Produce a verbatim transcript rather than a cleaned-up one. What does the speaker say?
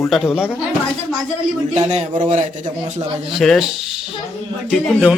उलटा ठेवला का? उलटा नाही, बरोबर आहे. त्याच्याकडून असला पाहिजे ना. श्रेयस तिकून ठेवून.